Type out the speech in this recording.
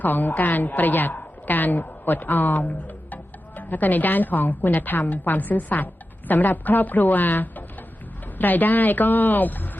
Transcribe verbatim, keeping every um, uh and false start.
ของการประหยัดการอดออม แล้วก็ในด้านของคุณธรรมความซื่อสัตย์สำหรับครอบครัว รายได้ก็